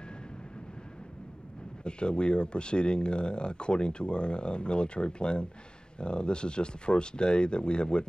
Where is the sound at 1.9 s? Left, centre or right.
Left.